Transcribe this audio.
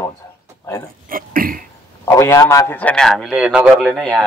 हुन्छ हैन। अब यहाँ माथि चाहिँ हामीले नगरले नै यहाँ।